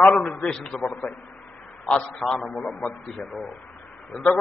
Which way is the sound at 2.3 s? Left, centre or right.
Centre.